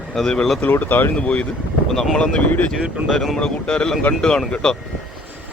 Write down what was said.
അത് വെള്ളത്തിലോട്ട് താഴ്ന്നു പോയത്. അപ്പോൾ നമ്മളന്ന് വീഡിയോ ചെയ്തിട്ടുണ്ടായിരുന്നു, നമ്മുടെ കൂട്ടുകാരെല്ലാം കണ്ടു കാണും കേട്ടോ.